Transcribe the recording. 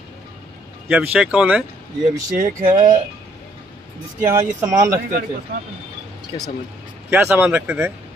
ये अभिषेक कौन है? ये अभिषेक है जिसके यहाँ ये सामान रखते थे। क्या सामान रखते थे?